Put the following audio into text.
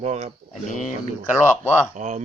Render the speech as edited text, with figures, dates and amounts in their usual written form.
พ่อครับ อันนี้มันกระรอกบ่ อ๋อ